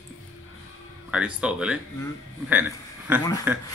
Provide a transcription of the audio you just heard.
Aristotele? Bene.